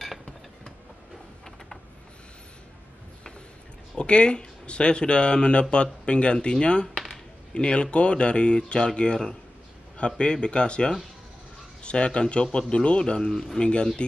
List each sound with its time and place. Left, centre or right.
3.9 s speech: left